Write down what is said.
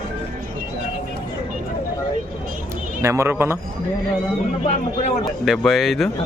Number రూపాన? 75.